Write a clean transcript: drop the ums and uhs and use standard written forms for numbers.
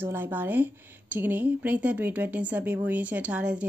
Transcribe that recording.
ဆိုလိုက်ပါတယ်။ ဒီကနေ့ပရိသတ်တွေအတွက်တင်ဆက်ပေးဖို့ရွေးချယ်ထားတဲ့